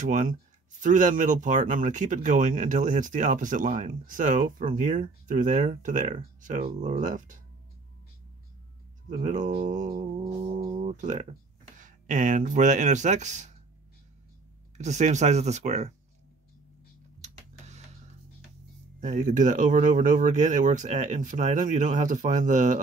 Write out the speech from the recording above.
One through that middle part, and I'm going to keep it going until it hits the opposite line. So from here through there to there. So lower left, the middle to there. And where that intersects, it's the same size as the square. Now you can do that over and over and over again. It works at infinitum. You don't have to find the